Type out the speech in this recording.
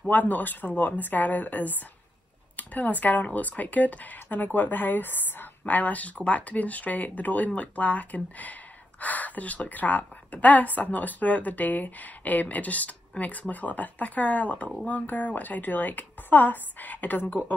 What I've noticed with a lot of mascara is I put mascara on, it looks quite good, then I go out the house, my eyelashes go back to being straight, they don't even look black and they just look crap. But this, I've noticed throughout the day, it just makes them look a little bit thicker, a little bit longer, which I do like. Plus, it doesn't go